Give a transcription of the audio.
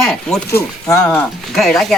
મોટું. હા હા. ગયડા.